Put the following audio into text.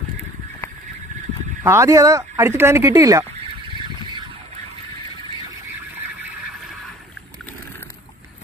ആദ്യം അത് അടിച്ചിട്ട് അതിന് കിട്ടിയില്ല.